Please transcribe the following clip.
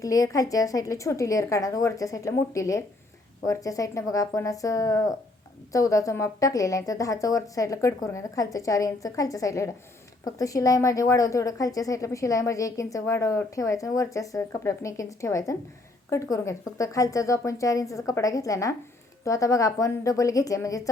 Layer खालच्या साईडला छोटी लेअर काढणार, वरच्या साईडला मोठी लेअर. वरच्या साईडनं बघा आपण असं 14चं माप टाकलेलं आहे, तर 10चं वरच्या साईडला कट करून घ्यायचं, खालचं 4 इंच खालच्या साईडला. फक्त शिलाई माझे वाढवलं तेवढं खालच्या साईडला पण शिलाई माझे 1 इंच वाढ ठेवायचं, वरच्या कपड्या पण 1 इंच ठेवायचं, कट करून घ्यायचं. फक्त खालचा जो आपण 4 इंचाचा कपडा घेतला ना तो आता बघा आपण डबल घेतले म्हणजे.